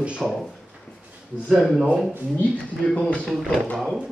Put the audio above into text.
Szok. Ze mną nikt nie konsultował.